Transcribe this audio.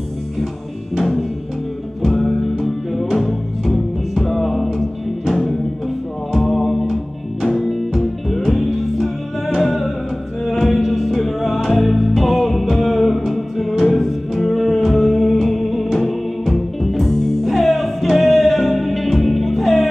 Pale skin, pale.